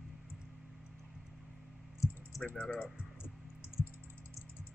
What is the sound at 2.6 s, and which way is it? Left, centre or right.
Speech, left.